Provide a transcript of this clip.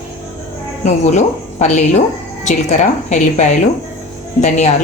నువ్వులు, పల్లీలు, జీలకర్ర, ఎల్లిపాయలు, ధనియాలు.